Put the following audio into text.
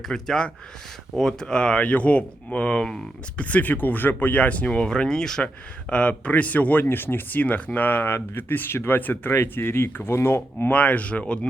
Перекриття. От його специфіку вже пояснював раніше. При сьогоднішніх цінах на 2023 рік воно майже однакове.